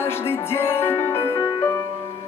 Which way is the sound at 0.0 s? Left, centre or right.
Left.